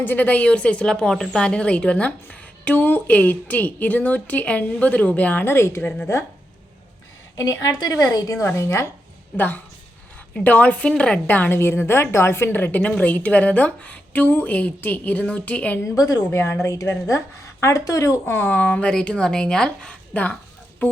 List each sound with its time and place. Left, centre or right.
0.0 s a woman's voice: left
7.3 s a woman's voice: left
8.4 s speech: left
10.4 s a woman's voice: left
11.3 s a woman's voice: left
11.5 s a woman's voice: left
15.8 s a woman's voice: left
16.3 s speech: left
18.3 s a woman's voice: left